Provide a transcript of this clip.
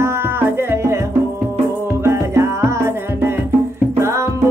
जय हो गजानन।